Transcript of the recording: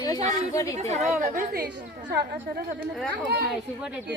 হ্যাঁ, সুপারি।